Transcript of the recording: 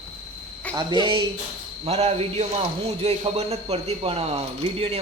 આ બે મારા વિડીયોમાં હું જોઈ ખબર નથી પડતી, પણ વિડીયોની.